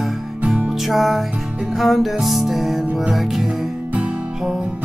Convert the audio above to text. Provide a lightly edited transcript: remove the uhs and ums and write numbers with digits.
I will try and understand what I can't hold.